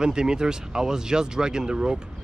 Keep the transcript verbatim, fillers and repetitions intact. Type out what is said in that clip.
Meters. I was just dragging the rope.